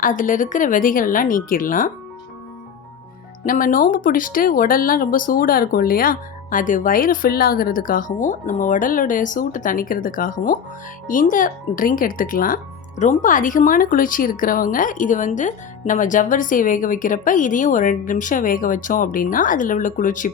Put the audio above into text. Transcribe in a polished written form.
அதில் இருக்கிற விதைகளெல்லாம் நீக்கிடலாம். நம்ம நோன்பு பிடிச்சிட்டு உடல்லாம் ரொம்ப சூடாக இருக்கும் இல்லையா, அது வயிறு ஃபில் ஆகிறதுக்காகவும் நம்ம உடலுடைய சூட்டை தணிக்கிறதுக்காகவும் இந்த ட்ரிங்க் எடுத்துக்கலாம். ரொம்ப அதிகமான குளிர்ச்சி இருக்கிறவங்க இது வந்து நம்ம ஜவ்வரிசியை வேக வைக்கிறப்ப இதையும் ஒரு 2 நிமிஷம் வேக வச்சோம் அப்படின்னா அதில் உள்ள குளிர்ச்சி.